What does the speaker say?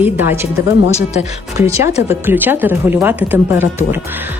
Датчик, де ви можете включати, виключати, регулювати температуру.